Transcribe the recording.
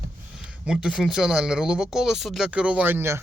Мультифункціональне рульове колесо для керування.